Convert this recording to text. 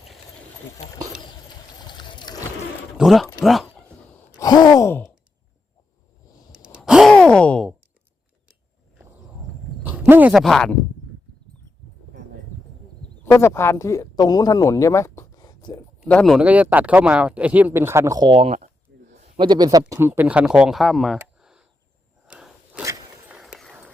ดูนะดูนะ โฮ้ โฮ้ นั่นไงสะพาน ก็สะพานที่ตรงนู้นถนนใช่ไหม แล้วถนนก็จะตัดเข้ามาไอ้ที่มันเป็นคันคลองอ่ะ มันจะเป็นคันคลองข้ามมา